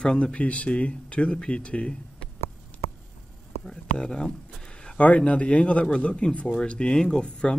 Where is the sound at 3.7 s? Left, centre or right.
Left.